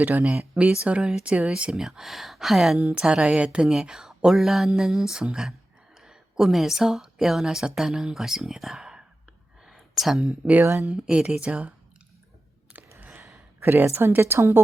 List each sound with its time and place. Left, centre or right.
0.0 s a woman's voice: right
0.3 s speech: centre
2.7 s a woman's voice: centre
3.7 s speech: centre
9.6 s a sound: centre
10.2 s a woman's voice: right
13.6 s a woman's voice: right
13.8 s a woman's voice: right